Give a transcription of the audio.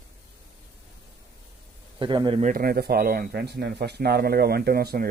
So ఇక్కడ మీరు మీటర్ని అయితే ఫాలో అవ్వండి ఫ్రెండ్స్. నేను ఫస్ట్ నార్మల్గా 110 వస్తుంది.